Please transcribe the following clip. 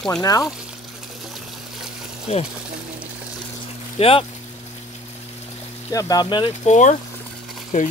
One now. Yeah. Yep. Yeah, about minute 4. So